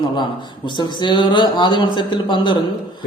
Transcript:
എന്നുള്ളതാണ്. മുസ്തഫിസുർ ആദ്യ മത്സരത്തിൽ പന്തെറിഞ്ഞു.